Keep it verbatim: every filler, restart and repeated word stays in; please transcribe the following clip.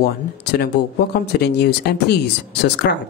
Tinubu. Welcome to the news and please subscribe.